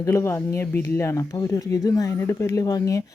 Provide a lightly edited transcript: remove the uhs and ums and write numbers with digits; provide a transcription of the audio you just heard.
വാങ്ങിയ ബില്ലാണ്. അപ്പോൾ അവർ പറയും, ഇത് നയനയുടെ പേരിൽ വാങ്ങിയ.